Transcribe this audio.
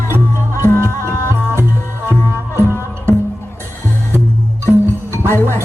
ไปเว้ย